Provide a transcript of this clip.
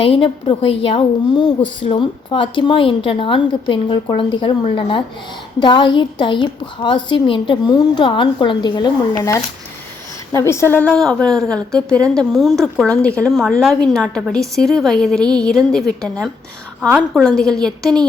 Zainab, Ruqayya, உம்மு குல்ஸூம், ஃபாத்திமா என்ற 4 பெண்கள் குழந்தைகளும் உள்ளனர். தாஹிர், தய்யிப், ஹாசிம் என்ற 3 ஆண் குழந்தைகளும் உள்ளனர். நபி ஸல்லல்லாஹு அவர்களுக்கு பிறந்த 3 குழந்தைகளும் அல்லாஹ்வின் நாட்டப்படி சிறு வயதிலேயே இறந்து விட்டன. ஆண் குழந்தைகள் எத்தனை?